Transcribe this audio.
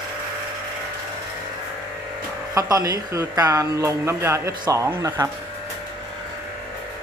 ขั้นตอนนี้คือการลงน้ำยา F2 นะครับ